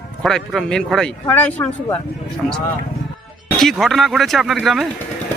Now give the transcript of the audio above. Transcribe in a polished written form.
খড়াই, পুরো মেন খড়াই। খড়াই শামসুয়া। কি ঘটনা ঘটেছে আপনার গ্রামে?